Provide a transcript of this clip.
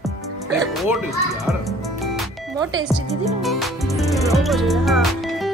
बहुत टेस्टी यार, बहुत टेस्टी दीदी। हो जाएगा। हाँ।